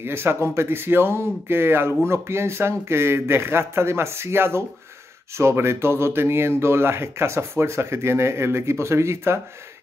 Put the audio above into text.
Esa competición que algunos piensan que desgasta demasiado, sobre todo teniendo las escasas fuerzas que tiene el equipo sevillista.